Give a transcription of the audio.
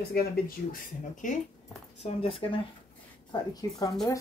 It's gonna be juicing, okay? So I'm just gonna cut the cucumber.